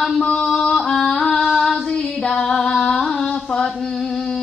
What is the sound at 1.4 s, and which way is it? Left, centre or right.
Child singing, centre.